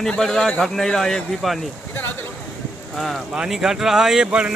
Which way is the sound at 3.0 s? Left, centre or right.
Centre.